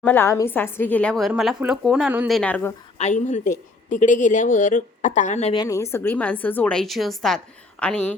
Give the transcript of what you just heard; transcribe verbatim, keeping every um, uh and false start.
मला मी सासरी गेल्यावर मला फुलं कोण आणून देणार गं? आई म्हणते, तिकडे गेल्यावर आता नव्याने सगळी माणसं जोडायची असतात आणि.